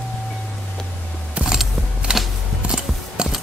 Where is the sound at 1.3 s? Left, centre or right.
Centre.